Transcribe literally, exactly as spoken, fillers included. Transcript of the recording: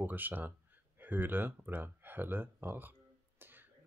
Höhle oder Hölle auch.